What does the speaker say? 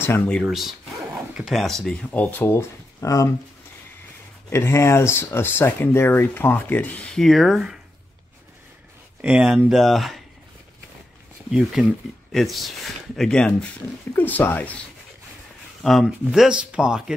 10 liters capacity, all told. It has a secondary pocket here, and it's, again, a good size. This pocket